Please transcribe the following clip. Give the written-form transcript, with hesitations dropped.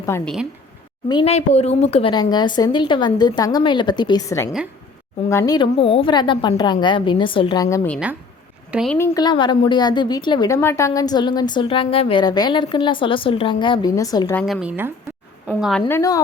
பாண்டியன். மீனா இப்போ ரூமுக்கு வராங்க. செந்தில்கிட்ட வந்து தங்கமயிலை பற்றி பேசுகிறாங்க. உங்கள் அண்ணி ரொம்ப ஓவராக தான் பண்ணுறாங்க அப்படின்னு சொல்கிறாங்க மீனா. ட்ரைனிங்க்கெலாம் வர முடியாது, வீட்டில் விட மாட்டாங்கன்னு சொல்லுங்கன்னு சொல்கிறாங்க, வேறு வேலை இருக்குன்னுலாம் சொல்ல சொல்கிறாங்க அப்படின்னு சொல்கிறாங்க மீனா. உங்கள் அண்ணனும்.